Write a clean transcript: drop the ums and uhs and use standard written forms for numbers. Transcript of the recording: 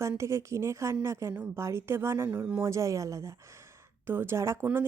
দোকান থেকে কিনে খান না কেন, বাড়িতে বানানোর মজাই আলাদা। তো যারা কোনো